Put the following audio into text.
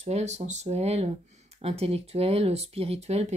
Sensuel, intellectuel, spirituel.